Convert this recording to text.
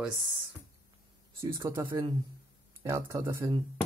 Aus Süßkartoffeln, Erdkartoffeln.